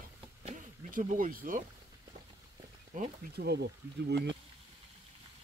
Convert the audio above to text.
밑에 뭐가 있어? 어? 밑에 봐봐. 밑에 뭐 있는?